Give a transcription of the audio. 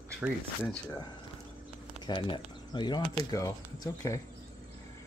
Treats, didn't you? Catnip. Oh, you don't have to go. It's okay.